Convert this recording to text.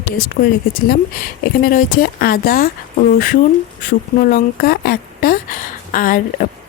Paste করে রেখেছিলাম। এখানে রয়েছে আদা, রসুন, শুকনো লঙ্কা একটা, আর